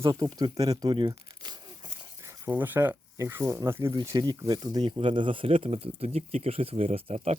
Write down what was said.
Затоптують територію. Що лише якщо на слідуючий рік ви туди їх вже не заселятиме, то тоді тільки щось виросте. А так.